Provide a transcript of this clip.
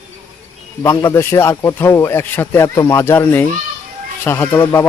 বাংলাদেশে আর কোথাও একসাথে এত মাজার নেই। শাহজালাল বাবা।